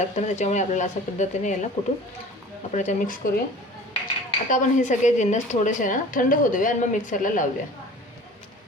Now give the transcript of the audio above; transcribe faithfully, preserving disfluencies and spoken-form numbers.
लागतं ना, त्याच्यामुळे आपल्याला अशा पद्धतीने याला कुटून आपण याच्या मिक्स करूया. आता आपण हे सगळे जिन्नस थोडेसे ना थंड होऊ देऊया आणि मग मिक्सरला लावूया.